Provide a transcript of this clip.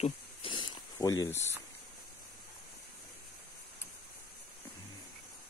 Folhas.